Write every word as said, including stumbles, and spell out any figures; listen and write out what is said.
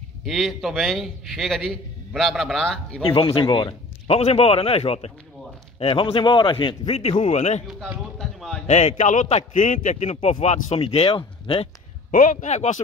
E também chega de blá blá blá e vamos, e vamos embora. Vamos embora, né, Jota? Vamos embora. É, vamos embora, gente. Vídeo de rua, né? E o calor tá demais, né? É, calor tá quente aqui no povoado São Miguel, né? Ô, negócio.